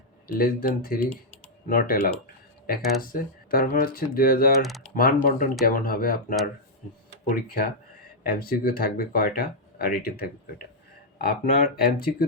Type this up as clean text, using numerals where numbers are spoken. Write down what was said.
Less than 3 not allowed লেখা আছে। তারপর হচ্ছে 2000 মান বন্টন কেমন হবে আপনার পরীক্ষা, এমসিকিউ থাকবে কয়টা আর রিটেন থাকবে কয়টা। আপনার এমসিকিউ।